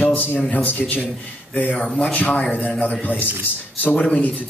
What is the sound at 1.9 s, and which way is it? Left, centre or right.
A man's voice, left.